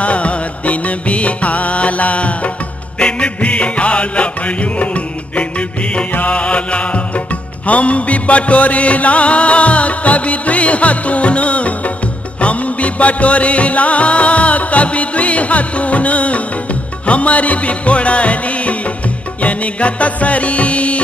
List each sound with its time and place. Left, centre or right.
0.0 s music: left
6.3 s mantra: left
7.6 s music: left